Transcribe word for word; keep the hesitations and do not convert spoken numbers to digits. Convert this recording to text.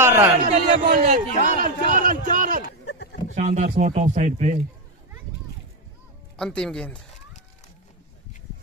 Run के लिए ball जाती है। शानदार shot off side पे। अंतिम गेंद।